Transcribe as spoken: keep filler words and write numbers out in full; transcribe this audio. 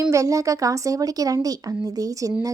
వెళ్ళాక కాసేపటికి రండి అన్నది చిన్న.